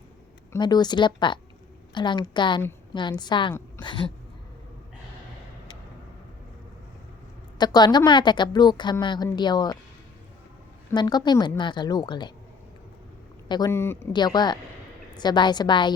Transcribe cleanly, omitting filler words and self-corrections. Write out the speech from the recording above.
มาดูศิลปะ อลังการงานสร้าง แต่ก่อนก็มาแต่กับลูกค่ะมาคนเดียว มันก็ไม่เหมือนมากับลูกกันแหละ แต่คนเดียวก็ สบายสบาย。